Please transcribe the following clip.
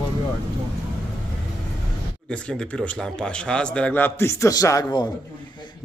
Valami ajtó. Úgy néz ki, mint egy piros lámpás ház, de legalább tisztaság van.